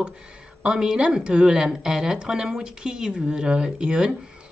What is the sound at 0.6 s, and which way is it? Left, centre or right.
A woman's voice, centre.